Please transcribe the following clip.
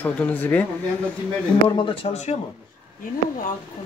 Olduğunuz gibi. Bu normalde çalışıyor mu? Yeni oldu aldık.